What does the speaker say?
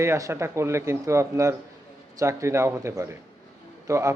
এই আশাটা করলে কিন্তু আপনার চাকরি নাও হতে পারে। তো।